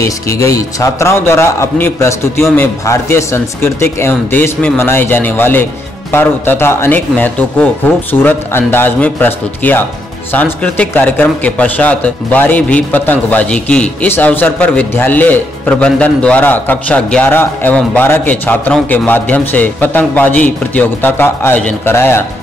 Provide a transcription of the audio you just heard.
पेश की गई। छात्राओं द्वारा अपनी प्रस्तुतियों में भारतीय सांस्कृतिक एवं देश में मनाए जाने वाले पर्व तथा अनेक महत्व को खूबसूरत अंदाज में प्रस्तुत किया। सांस्कृतिक कार्यक्रम के पश्चात बारी भी पतंगबाजी की। इस अवसर पर विद्यालय प्रबंधन द्वारा कक्षा 11 एवं 12 के छात्राओं के माध्यम से पतंगबाजी प्रतियोगिता का आयोजन कराया।